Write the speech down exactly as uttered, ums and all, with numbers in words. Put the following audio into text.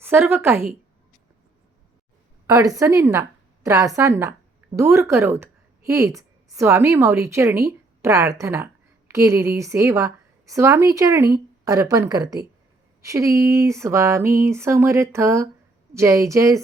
सर्व काही अडचणींना, त्रासांना दूर करोत, हीच स्वामी माऊलीचरणी प्रार्थना. केलेली सेवा स्वामीचरणी अर्पण करते. श्री स्वामी समर्थ. जय जय.